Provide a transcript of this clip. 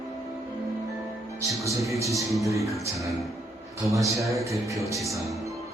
19세기 지식인들이 극찬한 동아시아의 대표 지성.